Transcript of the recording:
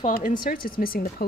12 inserts. It's missing the post.